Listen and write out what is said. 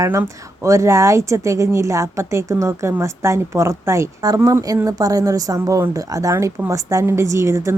കാരണം ഒരാഴ്ച തികഞ്ഞില്ല, അപ്പത്തേക്ക് നോക്ക് മസ്താനി പുറത്തായി. കർമ്മം എന്ന് പറയുന്നൊരു സംഭവമുണ്ട്, അതാണ് ഇപ്പോൾ മസ്താനിന്റെ ജീവിതത്തിൽ.